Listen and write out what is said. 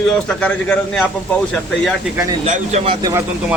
व्यवस्था करायची गरज नाही. आपण पाहू शकता या ठिकाणी लाईव्हच्या माध्यमातून तुम्हाला.